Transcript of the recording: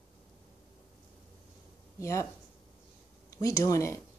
Yep. We doing it.